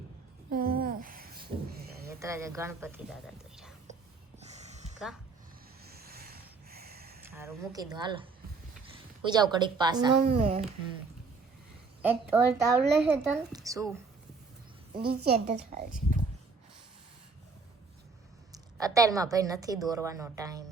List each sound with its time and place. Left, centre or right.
0.5 s a sound: right
2.0 s a woman's voice: centre
4.4 s snort: right
6.0 s a sound: right
7.3 s a woman's voice: centre
12.0 s a woman's voice: centre
14.9 s a woman's voice: right
18.5 s a woman's voice: centre